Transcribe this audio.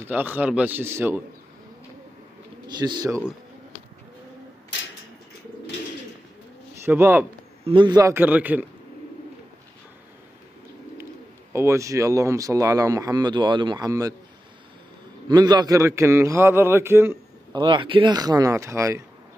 تتأخر، بس شو تسوي؟ شو تسوي؟ شباب من ذاك الركن، أول شيء اللهم صل على محمد وآل محمد. من ذاك الركن لهذا الركن راح كلها خانات هاي.